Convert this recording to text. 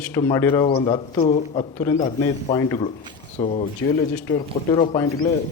ಮಾಡಿರೋ ಒಂದು 10ರಿಂದ 15 ಪಾಯಿಂಟ್ಗಳು. ಸೊ ಜಿಯೋಲಜಿಸ್ಟವ್ರು ಕೊಟ್ಟಿರೋ ಪಾಯಿಂಟ್ಗಳೇ.